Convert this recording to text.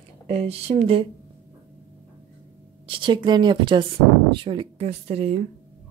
Şimdi çiçeklerini yapacağız. Şöyle göstereyim.